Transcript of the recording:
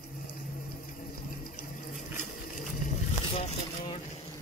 Good afternoon.